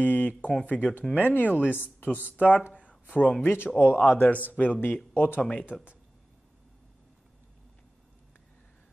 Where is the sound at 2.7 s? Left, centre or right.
Left.